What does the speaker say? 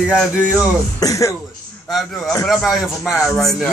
You gotta do yours. Do it. I do it. But I'm out here for mine right now.